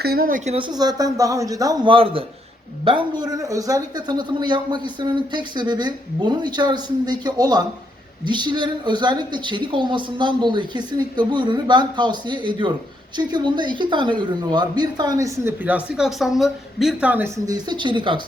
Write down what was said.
Kıyma makinesi zaten daha önceden vardı. Ben bu ürünü özellikle tanıtımını yapmak istememin tek sebebi bunun içerisindeki olan dişilerin özellikle çelik olmasından dolayı kesinlikle bu ürünü ben tavsiye ediyorum. Çünkü bunda iki tane ürünü var. Bir tanesinde plastik aksamlı, bir tanesinde ise çelik aksamlı.